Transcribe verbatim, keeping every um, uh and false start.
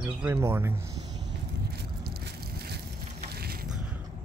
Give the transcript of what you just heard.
Every morning.